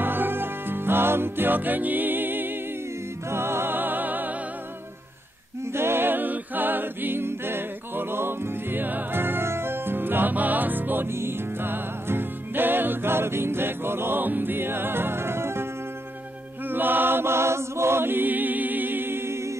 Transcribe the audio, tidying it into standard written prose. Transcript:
Antioqueñita del jardín de Colombia, la más bonita del jardín de Colombia, la más bonita.